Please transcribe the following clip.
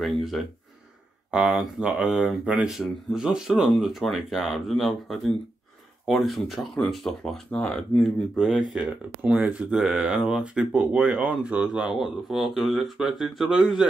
Things in. And that venison was just still under 20 carbs. I wanted some chocolate and stuff last night. I didn't even break it. I come here today and I've actually put weight on, so I was like, what the fuck? I was expecting to lose it.